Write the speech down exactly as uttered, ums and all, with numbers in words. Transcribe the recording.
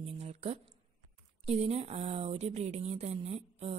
കുഞ്ഞുങ്ങൾക്ക്. ഇതിന് ഒരു ബ്രീഡിങ്ങിൽ തന്നെ.